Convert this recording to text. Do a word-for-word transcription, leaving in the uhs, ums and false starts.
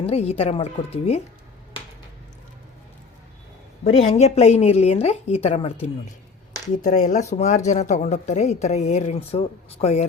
ಅಂದರೆ ಈ ಥರ ಮಾಡ್ಕೊಡ್ತೀವಿ. ಬರೀ ಹಾಗೆ ಪ್ಲೈನ್ ಇರಲಿ ಅಂದರೆ ಈ ಥರ ಮಾಡ್ತೀನಿ ನೋಡಿ. ಈ ಥರ ಎಲ್ಲ ಸುಮಾರು ಜನ ತೊಗೊಂಡೋಗ್ತಾರೆ. ಈ ಥರ year rings square.